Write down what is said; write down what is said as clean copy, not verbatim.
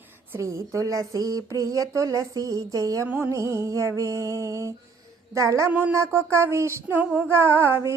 Shri తులసి ప్రియ తులసి జయమునీయవే. దళమునకొక విష్ణువుగా.